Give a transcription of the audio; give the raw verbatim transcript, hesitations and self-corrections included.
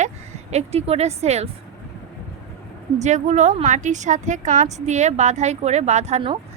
একটি করে সেলফ, যেগুলো মাটির সাথে কাঁচ দিয়ে বাধাই করে বাঁধানো।